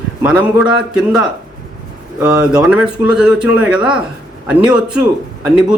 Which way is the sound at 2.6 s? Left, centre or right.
Centre.